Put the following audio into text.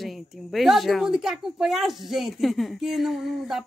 Gente, um beijão. Todo mundo que acompanha a gente, que não dá.